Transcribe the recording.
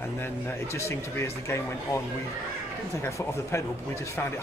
And then it just seemed to be as the game went on, we didn't take our foot off the pedal, but we just found it.